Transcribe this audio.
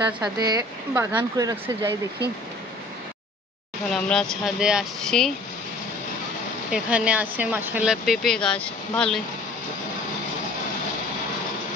ছাদে বাগান করে রাখছে, যাই দেখি। এখন আমরা ছাদে আসছি। এখানে আছে মাশাআল্লাহ পেঁপে গাছ, ভালোই।